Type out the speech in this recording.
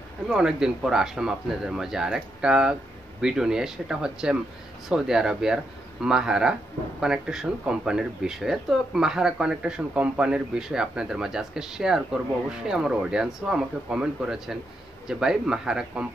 আমি অনেকদিন পর আসলাম আপনাদের মাঝে আরেকটা ভিডিও নিয়ে, সেটা হচ্ছে সৌদি আরবিয়ার মাহারা কানেকশন কোম্পানির বিষয়ে। তো মাহারা কানেকশন কোম্পানির বিষয়ে আপনাদের মাঝে আজকে শেয়ার করব। অবশ্যই আমার অডিয়েন্সও আমাকে কমেন্ট করেছেন যে ভাই মাহারা।